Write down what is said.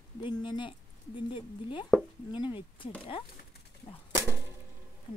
ഇതിങ്ങനെ ഇതിന്റെ ഇതിൽ ഇങ്ങനെ വെച്ചിട്ട്.